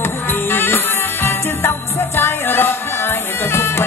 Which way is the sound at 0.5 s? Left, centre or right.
Left.